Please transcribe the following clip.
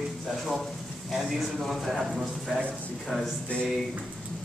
Central, and these are the ones that have the most effect because they